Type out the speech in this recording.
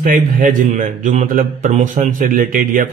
Subscribe है जिनमें जो मतलब प्रमोशन से रिलेटेड या।